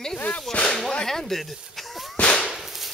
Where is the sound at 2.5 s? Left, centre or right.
Centre.